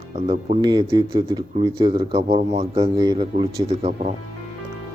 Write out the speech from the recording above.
அந்த புண்ணிய தீர்த்தத்தில் குளித்ததற்கு அப்புறமா, கங்கையில் குளித்ததுக்கப்புறம்.